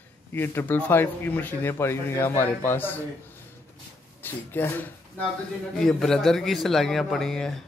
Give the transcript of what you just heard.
ये 555 की मशीनें पड़ी हुई हैं हमारे पास, ठीक है। ये ब्रदर की सिलाइयाँ पड़ी हैं।